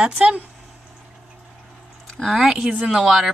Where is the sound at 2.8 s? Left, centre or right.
Centre.